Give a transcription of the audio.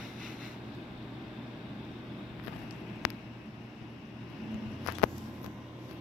(no speech)